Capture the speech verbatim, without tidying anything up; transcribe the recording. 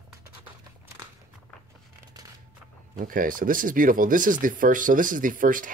Okay, so this is beautiful. This is the first, so this is the first